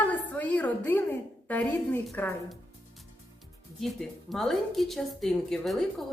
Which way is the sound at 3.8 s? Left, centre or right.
Centre.